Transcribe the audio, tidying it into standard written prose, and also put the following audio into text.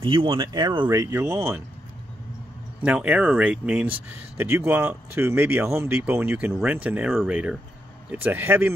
You want to aerate your lawn. Now, aerate means that you go out to maybe a Home Depot and you can rent an aerator. It's a heavy